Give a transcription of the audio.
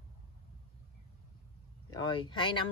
Rồi 2 năm.